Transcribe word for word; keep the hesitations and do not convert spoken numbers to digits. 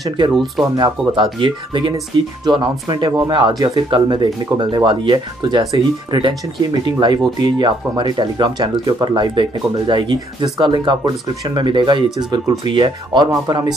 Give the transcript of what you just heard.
के रूल्स तो हमने आपको बता दिए, लेकिन इसकी जो अनाउंसमेंट है वो हमें आज या फिर कल में देखने को मिलने वाली है। तो जैसे ही रिटेंशन की मीटिंग लाइव होती है ये आपको हमारे टेलीग्राम चैनल के ऊपर लाइव देखने को मिल जाएगी, जिसका लिंक आपको डिस्क्रिप्शन में मिलेगा। ये चीज़ बिल्कुल फ्री है और वहां पर हम इस